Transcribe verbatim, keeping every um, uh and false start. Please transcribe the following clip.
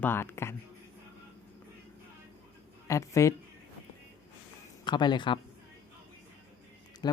บาทกัน Add Face เข้าไปเลยครับ แล้ว